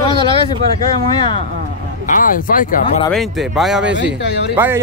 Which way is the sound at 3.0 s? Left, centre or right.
Centre.